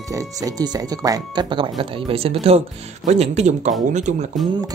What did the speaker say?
sẽ chia sẻ cho các bạn cách mà các bạn có thể vệ sinh vết thương với những cái dụng cụ nói chung là cũng.